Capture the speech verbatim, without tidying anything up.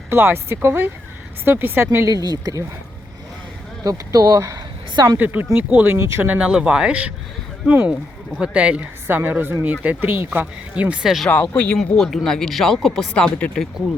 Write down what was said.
Пластиковий, сто п'ятдесят мілілітрів. Тобто сам ти тут ніколи нічого не наливаєш. Ну, готель, самі розумієте, трійка, їм все жалко, їм воду навіть жалко поставити той кулер.